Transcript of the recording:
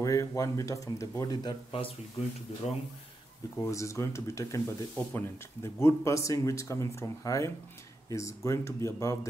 Away 1 meter from the body, that pass will going to be wrong because it's going to be taken by the opponent. The good passing, which coming from high, is going to be above.